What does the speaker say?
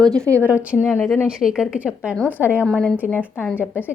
రోజు ఫీవర్ వచ్చింది అనేది నేను శ్రీకర్కి చెప్పాను. సరే అమ్మ నేను తినేస్తా అని చెప్పేసి.